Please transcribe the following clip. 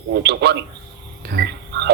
ทุกคน ครับ